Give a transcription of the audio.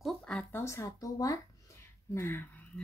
Cukup atau satu warna.